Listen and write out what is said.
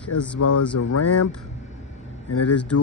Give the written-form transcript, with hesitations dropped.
As well as a ramp, and it is dual.